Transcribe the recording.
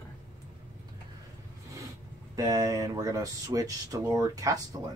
Then we're going to switch to Lord Castellant.